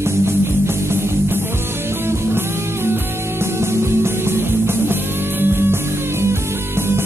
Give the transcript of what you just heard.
(no speech)